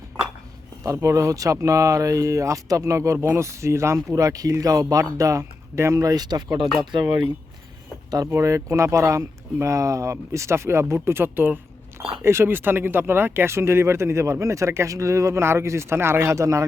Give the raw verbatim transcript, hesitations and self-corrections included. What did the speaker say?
তারপরে হচ্ছে আপনার এই আফতাবনগর, বনশ্রী, রামপুরা, খিলগাঁও, বাড্ডা, ডেমরা, স্টাফ কোয়ার্টার, যাত্রাবাড়ি, তারপরে কোনাপাড়া, স্টাফ ভুট্টু চত্বর, এইসব স্থানে কিন্তু আপনারা ক্যাশ অন ডেলিভারিতে নিতে পারবেন। এছাড়া cash on delivery পারবেন আরও কিছু স্থানে, আড়াই হাজার, নারায়ণ।